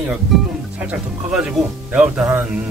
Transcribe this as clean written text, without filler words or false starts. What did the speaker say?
좀 살짝 더 커가지고 내가 볼 때 한.